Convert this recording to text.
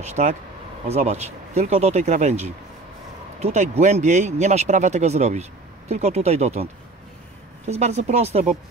Tak? O zobacz, tylko do tej krawędzi. Tutaj głębiej nie masz prawa tego zrobić. Tylko tutaj dotąd. To jest bardzo proste, bo